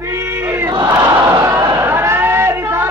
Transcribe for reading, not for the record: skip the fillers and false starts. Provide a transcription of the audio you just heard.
نعرہ۔